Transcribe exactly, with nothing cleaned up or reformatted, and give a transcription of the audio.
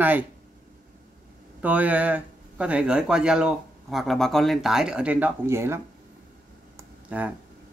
Này tôi có thể gửi qua Zalo hoặc là bà con lên tải ở trên đó cũng dễ lắm. À.